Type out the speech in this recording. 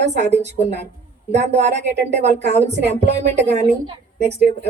సాధించుకున్నారు. దాని ద్వారా ఏంటంటే వాళ్ళకి కావాల్సిన ఎంప్లాయ్మెంట్ కానీ, నెక్స్ట్.